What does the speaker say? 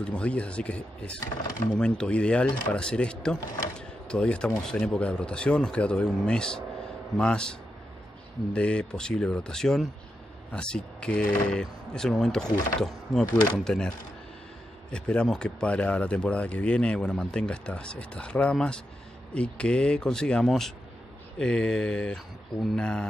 Últimos días, así que es un momento ideal para hacer esto. Todavía estamos en época de brotación, nos queda todavía un mes más de posible brotación, así que es el momento justo, no me pude contener. Esperamos que para la temporada que viene, bueno, mantenga estas ramas y que consigamos una